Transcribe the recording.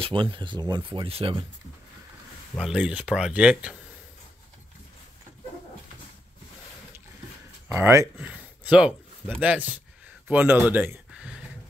This one is the 147, my latest project. All right, so but that's for another day.